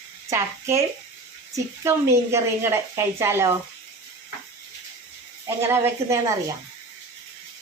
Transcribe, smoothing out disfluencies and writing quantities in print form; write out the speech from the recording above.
ചക്കയും ചിക്കൻ മീൻകറിയും കൂടെ കഴിച്ചാലോ? എങ്ങനെ വെക്കുന്നതെന്നറിയാം.